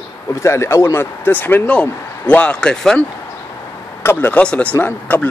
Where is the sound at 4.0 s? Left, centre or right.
Left.